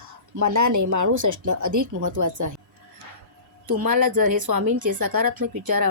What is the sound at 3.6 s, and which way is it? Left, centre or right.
A woman's voice, right.